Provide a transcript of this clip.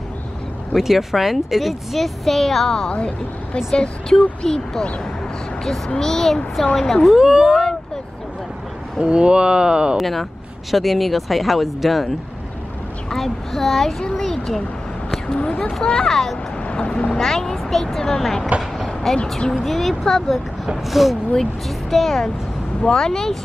With your friends? Just say all, but just two people. Just me and someone else. One person with me. Whoa. Nana, show the amigos how it's done. I pledge allegiance to the flag of the United States of America and to the republic for which it stands, one nation.